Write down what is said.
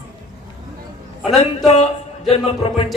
अनंत जन्म प्रपंच.